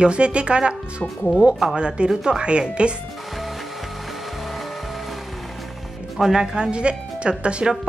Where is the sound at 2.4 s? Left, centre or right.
Right.